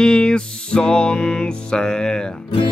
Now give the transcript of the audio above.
Солнце.